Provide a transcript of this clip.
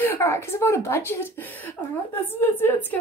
All right, because I'm on a budget. All right, that's it. Let's go.